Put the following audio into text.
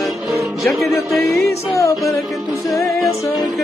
Ya que Dios te hizo para que tú seas ángel.